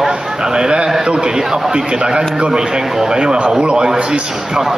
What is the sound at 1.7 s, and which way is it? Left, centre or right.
A man's voice, right.